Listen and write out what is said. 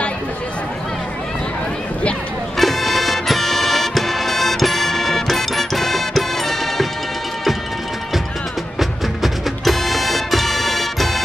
Yeah.